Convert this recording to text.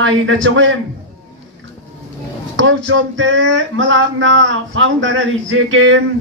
Ahina chungin, kochuamte malakna founder ahi ziakin,